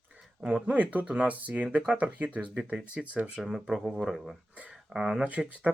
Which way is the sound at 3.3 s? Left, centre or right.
Centre.